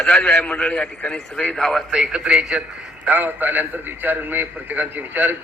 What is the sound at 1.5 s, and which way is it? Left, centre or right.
Speech, centre.